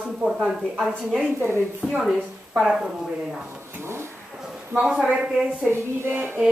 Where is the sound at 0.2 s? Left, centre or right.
Centre.